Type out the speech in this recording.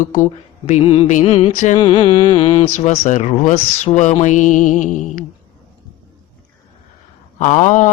బింబించన్ స్వసర్వస్వమై. ఆ.